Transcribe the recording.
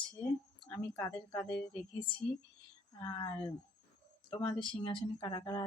আমি কাদের কাদের রেখেছি আর তোমাদের সিংহাসনে কারা কারা।